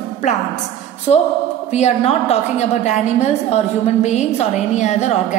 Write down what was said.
Plants. So we are not talking about animals or human beings or any other organism.